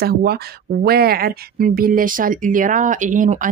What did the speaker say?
حتى هو واعر من بين les châles اللي رائعين.